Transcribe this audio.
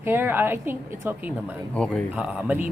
Hair, I think it's okay naman. Okay. Malinis.